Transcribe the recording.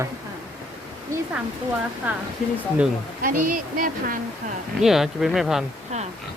ค่ะ มีสามตัวค่ะ หนึ่ง อันนี้แม่พันธุ์ค่ะ เนี่ยจะเป็นแม่พันธุ์ ค่ะ